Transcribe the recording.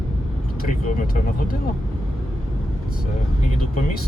3 км на годину. Це їду по місту.